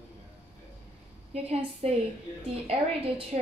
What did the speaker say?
You can see the LED